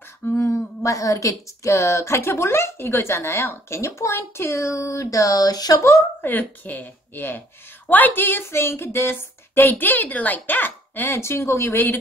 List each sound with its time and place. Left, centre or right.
0.3 s a sound: left
0.8 s a woman's voice: left
6.2 s a woman's voice: left